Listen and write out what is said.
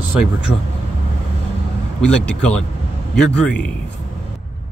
Cybertruck. We like to call it your grave.